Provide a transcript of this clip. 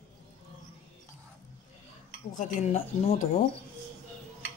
وغادي نوضعو.